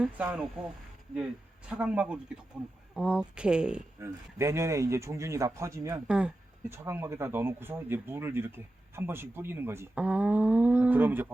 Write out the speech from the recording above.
쌓아놓고 이제 차광막으로 이렇게 덮어놓을 거예요. 오케이. 내년에 이제 종균이 다 퍼지면 응. 이 차광막에다 넣어놓고서 이제 물을 이렇게 한 번씩 뿌리는 거지. 아. 그러면 이제.